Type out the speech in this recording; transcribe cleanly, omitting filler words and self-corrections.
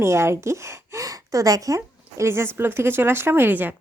নিয়ে আর কি। তো দেখেন এলিজাস ব্লগ থেকে চলে আসলাম এলিজা।